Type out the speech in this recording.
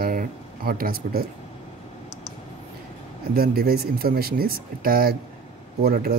HART transputer. And then device information is tag, pole address,